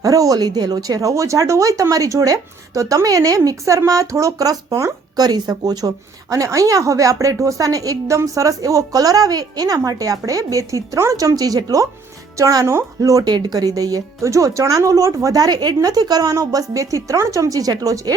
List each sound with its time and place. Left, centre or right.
0.0 s speech: right
6.3 s speech: right
13.0 s speech: right
13.3 s speech: right